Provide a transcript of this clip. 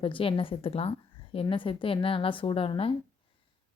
வச்சு எண்ணெய் சேர்த்துக்கலாம். எண்ணெய் சேர்த்து எண்ணெய் நல்லா சூடானோடனே.